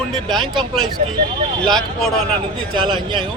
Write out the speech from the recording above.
ఉండి బ్యాంక్ ఎంప్లాయీస్కి లేకపోవడం అనేది చాలా అన్యాయం.